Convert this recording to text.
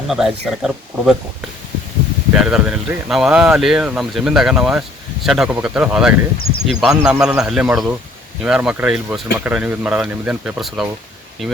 ರಾಜ್ಯ ಸರ್ಕಾರ ಕೊಡಬೇಕು. ಬ್ಯಾರೆದಾರ್ದೇನಿಲ್ಲ ರೀ. ನಾವು ಅಲ್ಲಿ ನಮ್ಮ ಜಮೀನ್ದಾಗ ನಾವು ಶೆಡ್ ಹಾಕೋಬೇಕಂತೇಳಿ ಹೋದಾಗ ರೀ, ಈಗ ಬಂದು ನಮ್ಮೆಲ್ಲ ಹಲ್ಲೆ ಮಾಡೋದು, ನೀವು ಯಾರು ಮಕ್ಕಳ ಇಲ್ಲಿ ಬೋಸ್ರಿ ಮಕ್ಕಳ, ನೀವು ಇದು ಮಾಡಲ್ಲ, ನಿಮ್ದೇನು ಪೇಪರ್ಸ್ ಅದಾವು. ನೀವು.